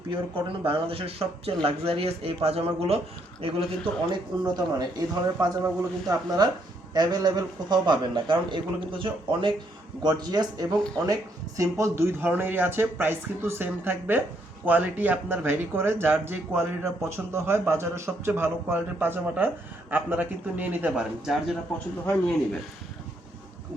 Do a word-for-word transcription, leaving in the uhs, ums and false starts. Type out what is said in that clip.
Pure cotton, বাংলাদেশের সবচেয়ে luxurious এই পাজামাগুলো, এগুলো কিন্তু অনেক উন্নত মানের। এই ধরনের পাজামাগুলো কিন্তু আপনারা অ্যাভেলেবেল কোথাও পাবেন না, কারণ এগুলো কিন্তু হচ্ছে অনেক গর্জিয়াস এবং অনেক সিম্পল, দুই ধরনেরই আছে। প্রাইস কিন্তু সেম থাকবে, কোয়ালিটি আপনার ভ্যারি করে, যার যে কোয়ালিটিটা পছন্দ হয় বাজারের সবচেয়ে ভালো কোয়ালিটির পাজামাটা আপনারা কিন্তু নিয়ে নিতে পারেন, যার যেটা পছন্দ হয় নিয়ে নেবেন।